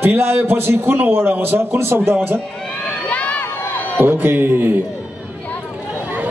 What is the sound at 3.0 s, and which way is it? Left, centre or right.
Crowd, left.